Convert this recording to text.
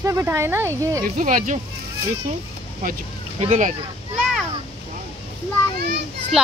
पे बिठाए ना ये। यूसुफ आजो, यूसुफ आजो, इधर आजो।